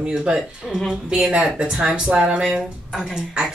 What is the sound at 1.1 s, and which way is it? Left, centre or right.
Speech, right.